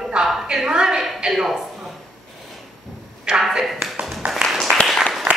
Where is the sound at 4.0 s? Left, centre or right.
Right.